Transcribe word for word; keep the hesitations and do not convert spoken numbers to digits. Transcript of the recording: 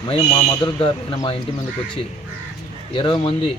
మేము మా మద్దతుదారులైన మా ఇంటి మీదకి వచ్చి ఇరవై మంది.